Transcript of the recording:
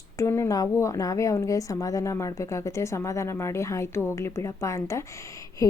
ನಾವೇ ಅವನಿಗೆ ಸಮಾಧಾನ ಮಾಡಬೇಕಾಗುತ್ತೆ. ಸಮಾಧಾನ ಮಾಡಿ ಆಯಿತು ಹೋಗಲಿ ಬಿಡಪ್ಪ ಅಂತ.